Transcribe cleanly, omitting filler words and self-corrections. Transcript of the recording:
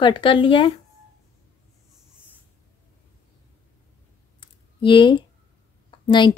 Cut कर लिया है। ये 90